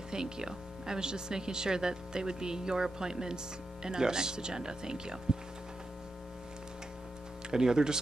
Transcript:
Thank you. I was just making sure that they would be your appointments and on the Yes. next agenda. Thank you. Any other discussion?